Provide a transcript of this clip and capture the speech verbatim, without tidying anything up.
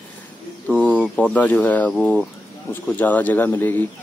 तो पौधा जो है वो उसको ज़्यादा जगह मिलेगी।